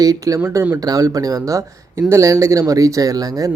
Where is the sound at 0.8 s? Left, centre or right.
Right.